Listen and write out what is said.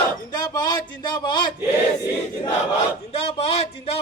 జిందాబాద్ జిందాబాద్ జిందాబాద్ జిందాబాద్.